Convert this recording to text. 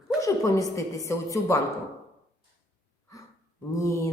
Може поміститися у цю банку? Ні.